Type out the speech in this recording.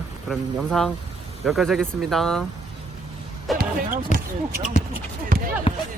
그럼 영상 여기까지 하겠습니다.